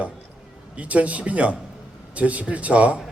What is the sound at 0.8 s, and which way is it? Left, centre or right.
A man's voice, right.